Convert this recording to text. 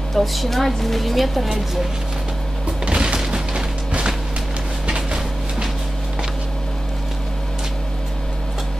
Толщина 1 миллиметр и 1.